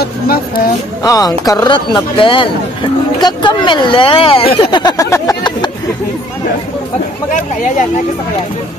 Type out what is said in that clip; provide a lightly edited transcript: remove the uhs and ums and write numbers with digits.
Na pen. Oh, karat na pen. Kakamele. Magkano kaya yan? Gusto ko yan.